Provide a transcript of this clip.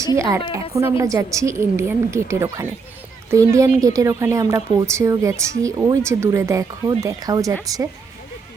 আর এখন আমরা যাচ্ছি ইন্ডিয়ান গেটের ওখানে। তো ইন্ডিয়ান গেটের ওখানে আমরা পৌঁছেও গেছি। ওই যে দূরে দেখো, দেখাও যাচ্ছে।